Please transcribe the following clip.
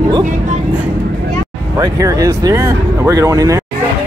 Whoop. Right here is there, and we're going in there.